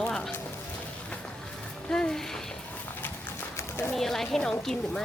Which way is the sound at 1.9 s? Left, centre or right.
Centre.